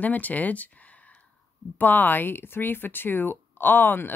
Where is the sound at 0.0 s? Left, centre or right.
Left.